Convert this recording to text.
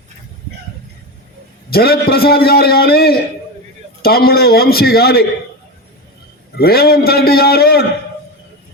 జనక్ ప్రసాద్ గారు కానీ, తమ్ముడు వంశీ కానీ, రేవంత్ రెడ్డి గారు.